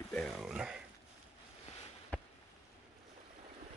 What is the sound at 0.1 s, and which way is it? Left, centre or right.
Speech, centre.